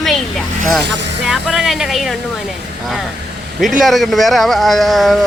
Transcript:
അമ്മയില്ല. പേപ്പറൊക്കെ എന്റെ കയ്യിലുണ്ട് മോനെ. വീട്ടിലാരൊക്കെ ഉണ്ട് വേറെ?